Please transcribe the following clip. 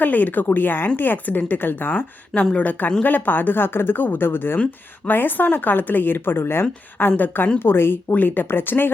இருக்கக்கூடிய ஆன்டி ஆக்சிடென்ட்டுகள் தான் நம்மளோட கண்களை பாதுகாக்கிறதுக்கு உதவுது. வயசான காலத்தில் ஏற்படுள்ள அந்த கண்புரை உள்ளிட்ட பிரச்சனைகள்.